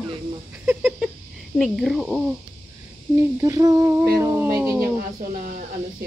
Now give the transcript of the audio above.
Problema. Negro, oh. Negro. Pero may ganyang aso na ano.